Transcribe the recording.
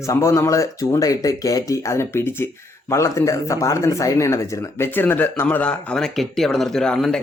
സംഭവം നമ്മൾ ചൂണ്ടയിട്ട് കയറ്റി അതിനെ പിടിച്ച് വള്ളത്തിന്റെ പാടത്തിന്റെ സൈഡിന് തന്നെ വെച്ചിരുന്നിട്ട് നമ്മളിതാ അവനെ കെട്ടി അവിടെ നിർത്തി. ഒരു അണ്ണന്റെ.